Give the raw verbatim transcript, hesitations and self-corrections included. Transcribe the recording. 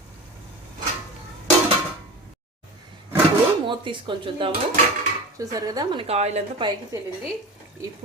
ఇప్పుడు మూత తీసుకొని చూద్దాము. చూసారు కదా, మనకి ఆయిల్ అంతా పైకి తేలింది. ఇప్పుడు.